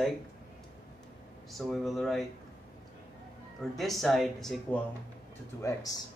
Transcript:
So we will write, or this side is equal to 2x.